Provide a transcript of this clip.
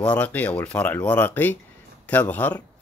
الورقي أو الفرع الورقي تظهر.